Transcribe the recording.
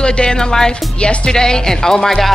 A day in the life yesterday, and oh my God.